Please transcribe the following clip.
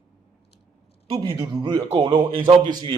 သူ့ပြည်သူလူထုတွေအကုန်လုံးအိမ်ဆောက်ပစ္စည်းတွေ။